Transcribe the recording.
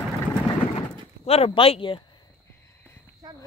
Let her bite you.